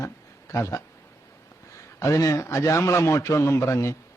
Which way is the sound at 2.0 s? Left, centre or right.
Left.